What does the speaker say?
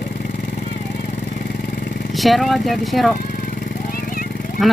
Diserok aja, diserok. Mana?